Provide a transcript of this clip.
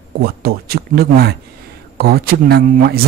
của tổ chức nước ngoài có chức năng ngoại giao.